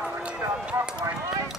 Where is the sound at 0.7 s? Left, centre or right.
Centre.